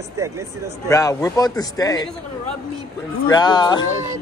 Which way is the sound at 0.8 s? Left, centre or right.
Centre.